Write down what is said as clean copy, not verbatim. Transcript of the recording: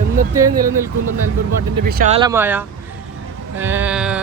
എന്നത്തെ നിലനിൽക്കുന്ന നിലമ്പൂർ പാട്ടിന്റെ വിശാലമായ.